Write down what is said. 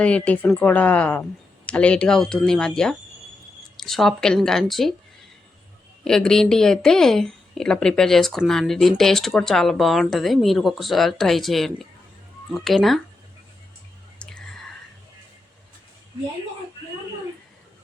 Tiffin కూడా లేట్గా అవుతుంది ఈ మధ్య. షాప్కి వెళ్ళిన కాంచి ఇక గ్రీన్ టీ అయితే ఇట్లా ప్రిపేర్ చేసుకున్నాను అండి. దీని టేస్ట్ కూడా చాలా బాగుంటుంది, మీరు ఒకసారి ట్రై చేయండి, ఓకేనా?